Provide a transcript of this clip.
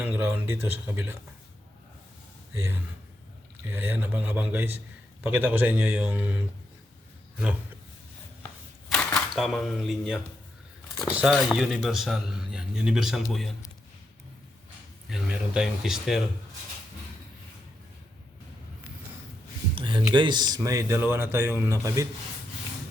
Ground dito sa kabila. Ayan. Kaya ayan, abang-abang guys. Pakita ko sa inyo yung ano, tamang linya sa universal. Yan, universal po yan. Yan, meron tayong tester. Ayan guys, may dalawa na tayong nakabit.